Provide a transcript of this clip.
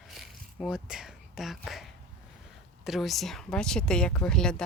От так. Друзі, бачите, як виглядає?